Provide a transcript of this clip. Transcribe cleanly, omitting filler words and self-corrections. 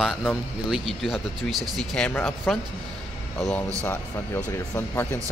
Platinum Elite, you do have the 360 camera up front. Along the side front, you also get your front parking.